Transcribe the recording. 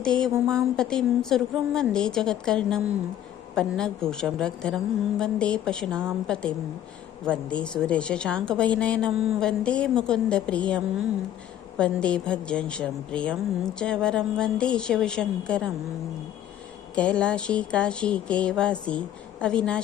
देवुमां पतिं सुरगुरुं वन्दे जगत्कर्णं पन्नगभूषं रक्धरं वन्दे पशूनां पतिं वन्दे सूर्यशशाङ्कवहिनयनं वन्दे मुकुन्दप्रियं वन्दे भक्तजनशं प्रियं च वरं वन्दे शिवशङ्करम्। कैलाशी काशी के वासी अविनाशी।